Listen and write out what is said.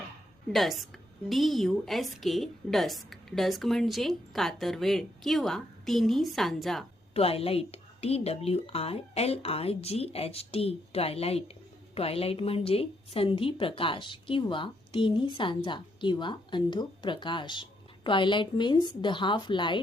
Dusk, DUSK, dusk. Dusk म्हणजे कातर वेळ किंवा तिन्ही सांजा. Twilight, TWILIGHT, twilight. Twilight म्हणजे संधी प्रकाश किंवा तिन्ही सांजा किंवा अंधुक प्रकाश. Twilight means the half light.